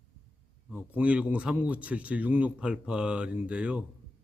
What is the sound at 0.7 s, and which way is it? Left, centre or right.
Speech, centre.